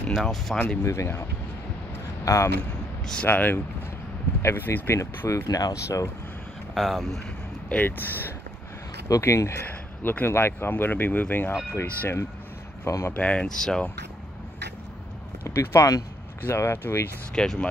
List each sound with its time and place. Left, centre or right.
0.1 s speech: centre
0.8 s speech: left
2.2 s speech: left
3.3 s speech: left
6.7 s speech: centre
7.7 s speech: left
9.1 s speech: left
13.1 s speech: centre
15.5 s speech: left
17.4 s speech: centre